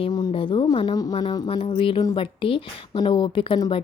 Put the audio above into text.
ఏముండదు. మనం మన మన వీలుని బట్టి, మన ఓపికను బట్టి.